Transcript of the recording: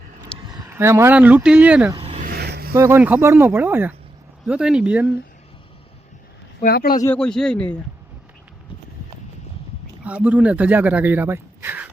અહીંયા માણસને લૂંટી લે ને તો એ કોઈને ખબર ન પડે હો. અહીંયા જો તો એની બેન, કોઈ આપણા સિવાય કોઈ છે નહીં અહીંયા. આબરૂને ધજાગરા કર્યા ભાઈ.